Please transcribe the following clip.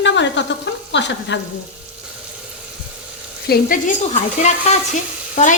না মরে ততক্ষণ কষাতে থাকবো। ফ্লেমটা যেহেতু হাইতে রাখা আছে, তলায়।